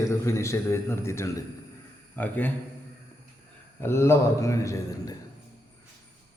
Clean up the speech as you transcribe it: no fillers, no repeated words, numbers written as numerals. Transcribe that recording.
ചെയ്ത് ഫിനിഷ് ചെയ്ത് നിർത്തിയിട്ടുണ്ട്. ഓക്കെ, എല്ലാ വർക്കും ഫിനിഷ് ചെയ്തിട്ടുണ്ട്.